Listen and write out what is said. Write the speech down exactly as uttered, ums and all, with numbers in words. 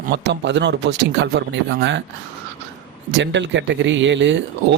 மொத்தம் பதினோரு posting call for பண்ணியிருக்காங்க. ஜென்ரல் கேட்டகரி ஏழு.